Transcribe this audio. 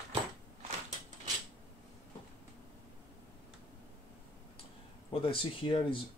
What I see here is